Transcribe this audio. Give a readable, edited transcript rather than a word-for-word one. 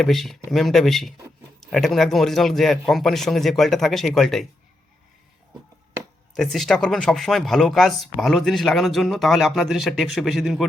বেশি, এমএমটা বেশি। এটা কিন্তু একদম অরিজিনাল যে কোম্পানির সঙ্গে যে কয়েলটা থাকে সেই কয়েলটাই। তাই চেষ্টা করবেন সবসময় ভালো কাজ, ভালো জিনিস লাগানোর জন্য, তাহলে আপনার জিনিসটা টেকসই বেশি দিন।